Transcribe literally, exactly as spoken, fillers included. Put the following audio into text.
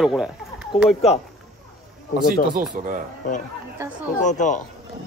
これここ行くか。足痛そうっすよね。うん。痛そう。ここと。